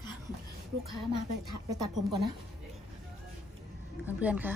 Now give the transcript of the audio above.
ลูกค้ามาไปตัดผมก่อนนะ เพื่อนๆคะ